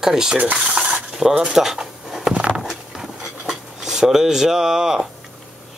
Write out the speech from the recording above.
かりしてる。わかった。それじゃあ。